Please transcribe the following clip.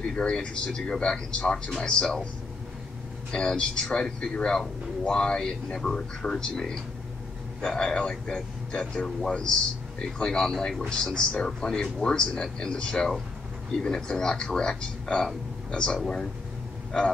Be very interested to go back and talk to myself and try to figure out why it never occurred to me that I like that there was a Klingon language, since there are plenty of words in it in the show, even if they're not correct, as I learned.